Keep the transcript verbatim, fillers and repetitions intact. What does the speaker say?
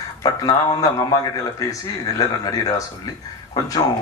But நான் வந்து அவங்க அம்மா கிட்ட எல்லாம் பேசி இல்லை நடிகரா சொல்லி கொஞ்சம்.